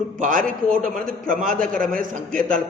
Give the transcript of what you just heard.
పారిపోవటం అనేది ప్రమాదకరమైన సంకేతాలు.